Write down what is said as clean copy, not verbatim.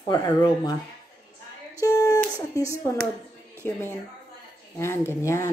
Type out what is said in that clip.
For aroma. Just a teaspoon of cumin. Yan, ganyan.